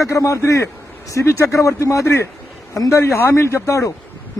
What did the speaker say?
మాదిరి, శిబి చక్రవర్తి మాదిరి అందరికి హామీలు చెప్తాడు.